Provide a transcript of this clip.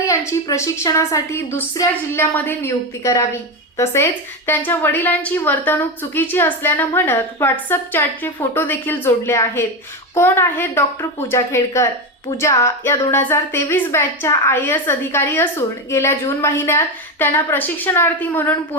यांची प्रशिक्षणासाठी दुसऱ्या जिल्ह्यामध्ये नियुक्ती करावी. तसेच त्यांच्या वडिलांची वर्तणूक चुकीची असल्यानं म्हणत व्हॉट्सअप चॅटचे फोटो देखील जोडले आहेत. कोण आहेत डॉक्टर पूजा खेडकर? पूजा या 2023 बॅचच्या IAS अधिकारी असून गेल्या जून महिन्यात त्यांना प्रशिक्षणार्थी म्हणून.